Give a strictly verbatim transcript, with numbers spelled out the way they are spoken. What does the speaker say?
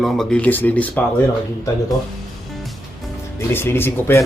No, maglilis-linis pa ako yan. Nakikita nyo to. Linis-linisin ko pa yan.